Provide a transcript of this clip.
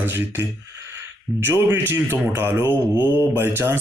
जीतते। जो भी टीम तुम उठा लो वो बाई चांस।